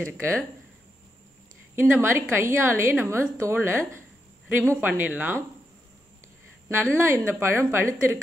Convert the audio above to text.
இருக்கு. இந்த மாதிரி கையாலே நம்ம தோலை ரிமூவ் பண்ணிடலாம். நல்லா இந்த பழம் பழுத்திருக்கு.